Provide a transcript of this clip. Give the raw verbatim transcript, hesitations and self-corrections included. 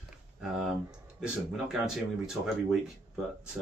Um, listen, we're not guaranteeing we're going to be top every week, but.